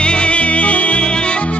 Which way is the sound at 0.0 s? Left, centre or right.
Left.